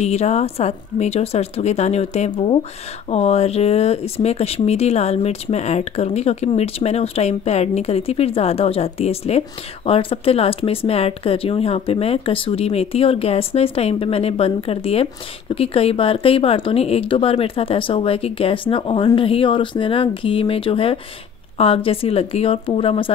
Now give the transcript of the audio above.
जीरा, साथ में जो सरसों के दाने होते हैं वो, और इसमें कश्मीरी लाल मिर्च मैं ऐड करूँगी क्योंकि मिर्च मैंने उस टाइम पे ऐड नहीं करी थी, फिर ज़्यादा हो जाती है इसलिए। और सबसे लास्ट में इसमें ऐड कर रही हूँ यहाँ पे मैं कसूरी मेथी। और गैस ना इस टाइम पे मैंने बंद कर दी है क्योंकि कई बार तो नहीं, एक दो बार मेरे साथ ऐसा हुआ है कि गैस ना ऑन रही और उसने ना घी में जो है आग जैसी लग गई और पूरा मसाला।